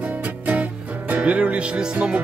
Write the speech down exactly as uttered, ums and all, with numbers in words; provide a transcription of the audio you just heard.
Верю лишь лесному.